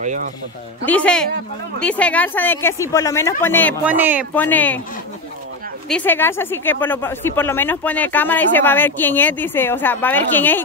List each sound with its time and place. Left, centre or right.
0.0 s speech: right
0.8 s speech: centre
3.8 s speech: centre
4.3 s speech: centre
5.9 s speech: centre